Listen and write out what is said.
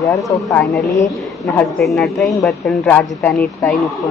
So finally ನನ್ನ ಹಸ್ಬೆಂಡ್ನ train ಬರ್ತೇನೆ, ರಾಜಧಾನಿ ಟ್ರೈನ್.